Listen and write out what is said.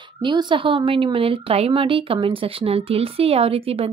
ನೀವು ಸಹ ಒಮ್ಮೆ ನಿಮ್ಮ ಮನೇಲಿ ಟ್ರೈ ಮಾಡಿ ಕಮೆಂಟ್ ಸೆಕ್ಷನಲ್ಲಿ ತಿಳಿಸಿ ಯಾವ ರೀತಿ ಬಂತು.